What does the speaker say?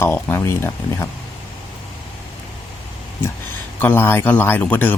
ตอกนะวันนี้นะเห็นไหมครับ นะก็ลายหลวงพ่อเดิม